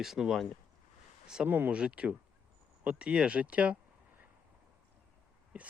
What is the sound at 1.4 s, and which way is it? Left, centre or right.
Speech, right.